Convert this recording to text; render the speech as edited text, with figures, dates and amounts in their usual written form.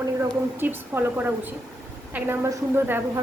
অনেক রকম tips follow করা উচিত। এক নম্বর, সুন্দর ব্যবহার।